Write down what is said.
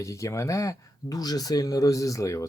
Тільки мене дуже сильно розізлив.